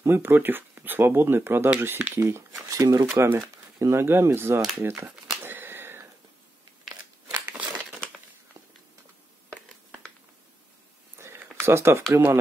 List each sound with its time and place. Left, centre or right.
0.0 s speech: right
2.7 s speech: right
3.2 s speech: right
5.4 s a sound: right
7.2 s scissors: right
11.1 s a sound: right
12.1 s speech: right